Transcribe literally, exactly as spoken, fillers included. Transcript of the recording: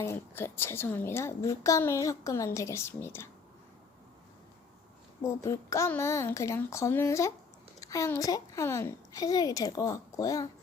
아니, 그, 죄송합니다. 물감을 섞으면 되겠습니다. 뭐 물감은 그냥 검은색, 하얀색 하면 회색이 될 것 같고요.